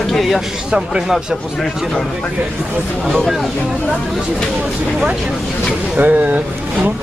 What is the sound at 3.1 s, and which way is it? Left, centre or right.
Speech, centre.